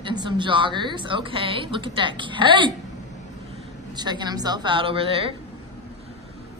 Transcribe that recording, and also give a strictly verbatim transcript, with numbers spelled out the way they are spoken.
And some joggers. Okay, look at that cake. Checking himself out over there.